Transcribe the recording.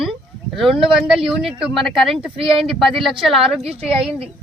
200 unit మన current free అయింది, 10 లక్షల ఆరోగ్యశ్రీ అయింది.